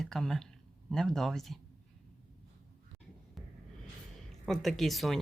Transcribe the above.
Невдовзі. От такий соняшник.